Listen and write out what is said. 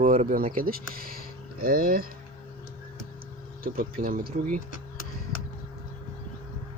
Było robione kiedyś. Tu podpinamy drugi.